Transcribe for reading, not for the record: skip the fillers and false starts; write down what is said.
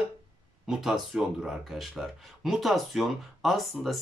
Mutasyondur arkadaşlar. Mutasyon aslında